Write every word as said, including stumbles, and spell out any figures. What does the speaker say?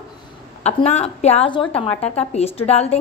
अपना प्याज और टमाटर का पेस्ट डाल देंगे।